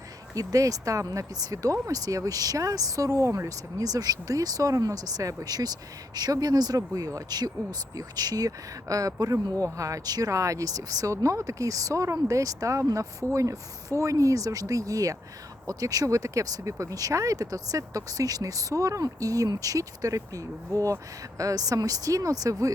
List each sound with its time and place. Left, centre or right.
0.3 s speech: right